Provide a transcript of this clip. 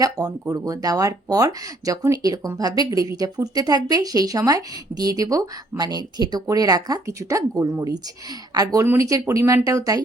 On করব। দেওয়ার পর যখন এরকমভাবে গ্রেভিটা ফুটতে থাকবে সেই সময় দিয়ে দেব মানে থেতো করে রাখা কিছুটা গোলমরিচ। আর গোলমরিচের পরিমাণটাও তাই।